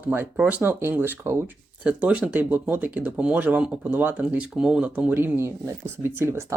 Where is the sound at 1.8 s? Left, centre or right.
Centre.